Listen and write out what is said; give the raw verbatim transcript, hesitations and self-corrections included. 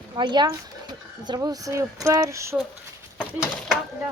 А я зробив свою першу підстав для.